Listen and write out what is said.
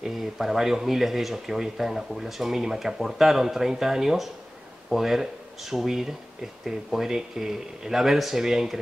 para varios miles de ellos que hoy están en la jubilación mínima, que aportaron 30 años, poder subir, poder que el haber se vea incrementado.